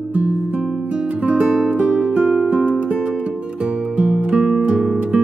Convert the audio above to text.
(no speech)